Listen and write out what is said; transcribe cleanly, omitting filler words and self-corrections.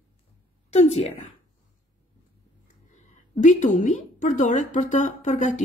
Të nxjera. Bitumi përdoret për të përgatitur.